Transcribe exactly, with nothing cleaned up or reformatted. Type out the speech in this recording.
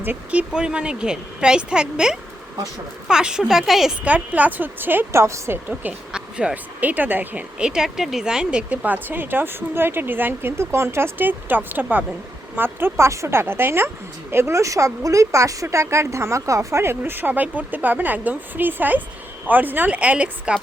যে কি পরিমাণে ঘের। প্রাইস থাকবে পাঁচশো টাকা। পাঁচশো টাকায় স্কার্ট প্লাস হচ্ছে টপ সেট। ওকে ভিউয়ার্স, এটা দেখেন, এটা একটা ডিজাইন দেখতে পাচ্ছেন, এটাও সুন্দর একটা ডিজাইন, কিন্তু কন্ট্রাস্টে টপসটা পাবেন মাত্র পাঁচশো টাকা, তাই না? জি। এগুলো সবগুলোই পাঁচশো টাকার ধামাকা অফার। এগুলো সবাই পরতে পারবেন, একদম free size, original Alex কাপড়।